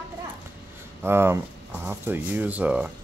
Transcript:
I'll have to use a